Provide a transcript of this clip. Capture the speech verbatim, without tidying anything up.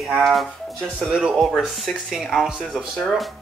We have just a little over sixteen ounces of syrup.